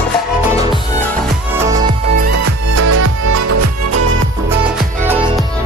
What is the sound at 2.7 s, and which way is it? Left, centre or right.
Music, right.